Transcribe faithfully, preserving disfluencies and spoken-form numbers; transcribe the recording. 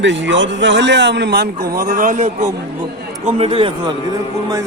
বেশি, অতটা হলে আমরা মান কম, অতটা হলে কম কম রেটে যেতে পারবে, কিন্তু কুরবানি।